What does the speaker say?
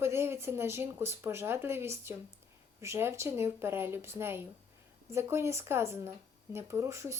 Подивиться на жінку з пожадливістю, вже вчинив перелюб з нею. В законі сказано: не порушуй.